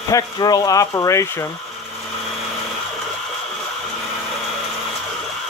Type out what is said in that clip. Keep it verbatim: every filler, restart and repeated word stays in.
Peck drill operation.